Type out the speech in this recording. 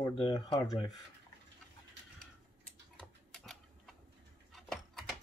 For the hard drive.